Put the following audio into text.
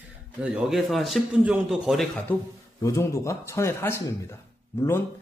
그래서 역에서 한 10분 정도 거리 가도 요 정도가 1040입니다. 물론.